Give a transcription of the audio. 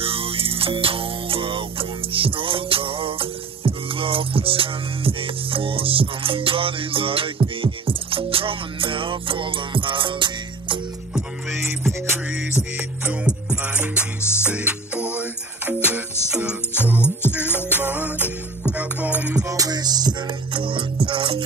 Girl, you know I want your love. Your love was handmade for somebody like me. Come on now, follow my lead. I may be crazy, don't mind me. Say, boy, let's not talk too much. Grab on my waist and put that.